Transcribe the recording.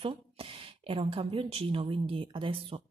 Era un campioncino, quindi adesso.